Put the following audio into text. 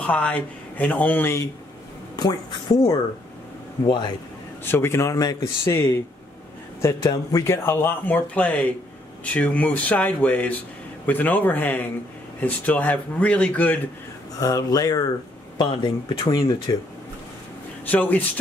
High and only 0.4 wide. So we can automatically see that we get a lot more play to move sideways with an overhang and still have really good layer bonding between the two. So it's